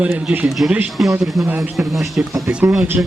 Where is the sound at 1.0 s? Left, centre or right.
Centre.